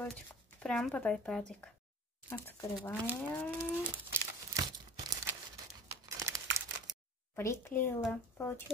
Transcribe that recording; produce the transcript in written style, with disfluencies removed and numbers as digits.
Прям под айпадик. Открываем. Приклеила. Получилось.